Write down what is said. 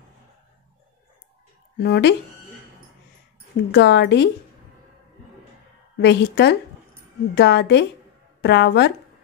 ನೋಡಿ, ಗಾಡಿ ವೆಹಿಕಲ್, ಗಾದೆ ಪ್ರಾವರ್ಬ್.